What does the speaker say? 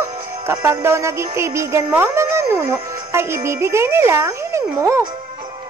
Kapag daw naging kaibigan mo ang mga nuno, ay ibibigay nila ang hiling mo.